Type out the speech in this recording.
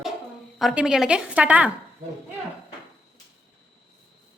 ಅವ್ರ ಟೀಮಿಗೆ ಹೇಳಕ್ಕೆ ಸ್ಟಾರ್ಟಾ?